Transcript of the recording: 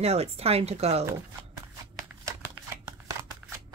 No, it's time to go.